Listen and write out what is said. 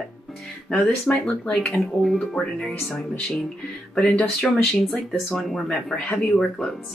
Now this might look like an old ordinary sewing machine, but industrial machines like this one were meant for heavy workloads.